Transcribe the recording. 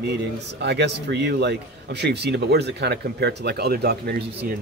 Meetings. I guess for you, like, I'm sure you've seen it, but where does it kind of compare to like other documentaries you've seen in